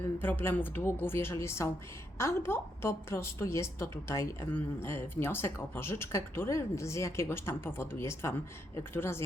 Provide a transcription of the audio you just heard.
problemów, długów, jeżeli są, albo po prostu jest to tutaj wniosek o pożyczkę, który z jakiegoś tam powodu jest Wam, która z